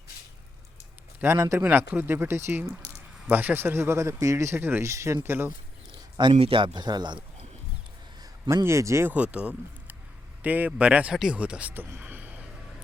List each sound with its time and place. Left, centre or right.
1.2 s speech: right
6.1 s a man's voice: right
8.4 s speech: right
9.0 s speech: centre
11.7 s a sound: right